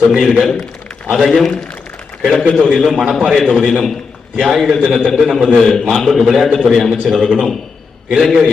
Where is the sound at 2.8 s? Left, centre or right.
Centre.